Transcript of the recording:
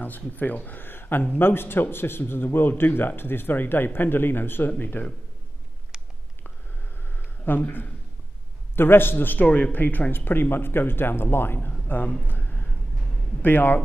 Can feel. And most tilt systems in the world do that to this very day. Pendolino certainly do. The rest of the story of P-trains pretty much goes down the line. BR